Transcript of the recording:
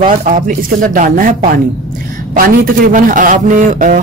बाद आपने इसके अंदर डालना है पानी। पानी तकरीबन आपने।